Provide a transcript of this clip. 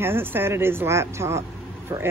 Hasn't sat at his laptop forever.